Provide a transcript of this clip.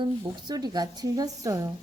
목소리가 들렸어요.